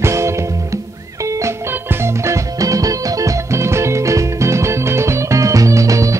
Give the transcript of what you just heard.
(no speech)